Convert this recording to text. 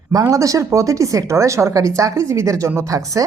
বাংলাদেশের প্রতিটি সেক্টরে সরকারি চাকরিজীবীদের জন্য থাকছে।